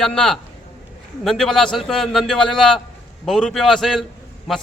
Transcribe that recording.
यांना नंदीवाला असेल तर नंदीवाल्याला बहुरूपी असेल.